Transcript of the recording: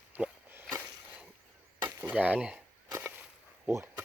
เนาะ หญ้านี่ โอ้ย